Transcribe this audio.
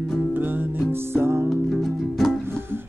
Burning sun.